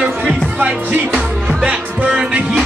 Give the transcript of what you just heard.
Creeps like Jeeps that burn the heat.